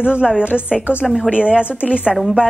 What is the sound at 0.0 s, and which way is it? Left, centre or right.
Speech, right.